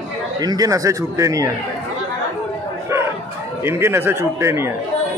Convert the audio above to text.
इनके नशे छूटते नहीं है, इनके नशे छूटते नहीं है।